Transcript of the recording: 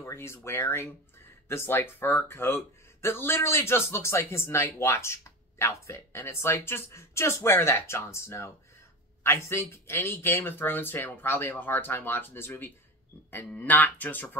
Where he's wearing this, like, fur coat that literally just looks like his Night Watch outfit. And it's like, just wear that, Jon Snow. I think any Game of Thrones fan will probably have a hard time watching this movie and not just refer